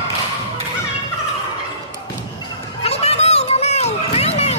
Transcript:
Salita din, oh mine. Mine, mine.